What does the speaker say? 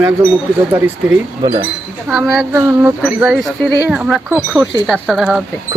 একজন মুক্তিযোদ্ধার স্ত্রী। বলো। আমি একজন মুক্তিযোদ্ধার স্ত্রী, আমরা খুব খুশি রাস্তাটা হওয়াতে।